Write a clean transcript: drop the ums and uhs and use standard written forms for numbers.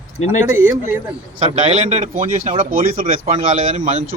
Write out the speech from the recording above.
నిన్న అక్కడ ఏం లేదండి. Sir, dial 100 phone చేసినా కూడా పోలీసులు రెస్పాండ్ కాలేదని మంచు.